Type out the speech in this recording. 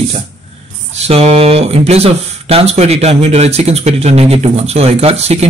Theta. So in place of tan square theta, I'm going to write secant square theta negative 1. So I got secant